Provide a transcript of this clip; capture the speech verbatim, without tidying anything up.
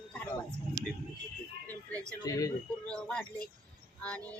झाडं वाचवा. टेम्परेचर वगैरे भरपूर वाढले आणि.